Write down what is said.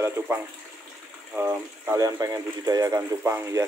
Cupang, kalian pengen budidayakan cupang ya.